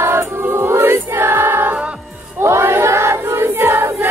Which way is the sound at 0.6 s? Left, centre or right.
Right.